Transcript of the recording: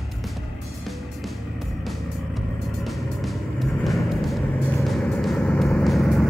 (no speech)